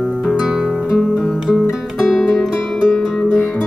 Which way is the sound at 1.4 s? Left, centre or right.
Centre.